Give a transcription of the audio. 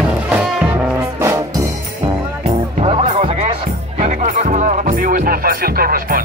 Sabeu una cosa que és? Jo dic una cosa, vosaltres repetiu, és molt fàcil, call respon.